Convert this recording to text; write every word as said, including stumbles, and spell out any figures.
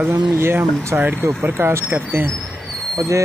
हम ये हम साइड के ऊपर कास्ट करते हैं और ये।